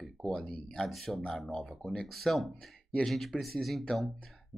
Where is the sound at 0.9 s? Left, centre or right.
Centre.